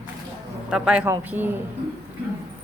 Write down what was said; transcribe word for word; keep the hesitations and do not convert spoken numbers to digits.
ต่อไปของพี่